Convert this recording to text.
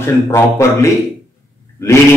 Properly, leading.